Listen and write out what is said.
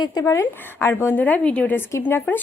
দেখতে পারেন। আর বন্ধুরা, ভিডিওটা স্কিপ না করে।